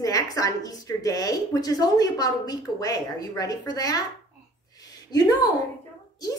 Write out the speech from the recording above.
Snacks on Easter Day, which is only about a week away. Are you ready for that? You know,